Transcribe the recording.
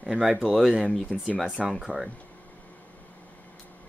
And right below them you can see my sound card.